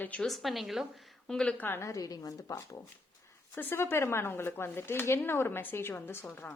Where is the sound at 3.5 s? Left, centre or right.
Left.